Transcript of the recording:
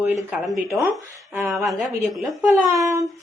கோயிலுக்கு கிளம்பிட்டோம். வாங்க வீடியோக்குள்ளே போகலாம்.